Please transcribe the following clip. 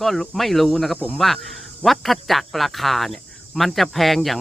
ก็ไม่รู้นะครับผมว่าวัฏจักรราคาเนี่ยมันจะแพงอย่าง